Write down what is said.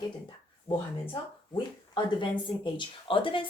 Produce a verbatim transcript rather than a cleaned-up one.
된다. 뭐 하면서? With advancing age. Advancing.